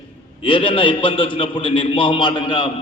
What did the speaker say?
ఏదైనా ఇబ్బంది వచ్చినప్పుడు నిర్మోహమాటంగా.